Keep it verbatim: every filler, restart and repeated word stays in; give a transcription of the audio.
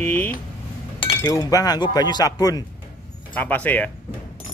Diumbah nganggo banyu sabun kampasnya ya.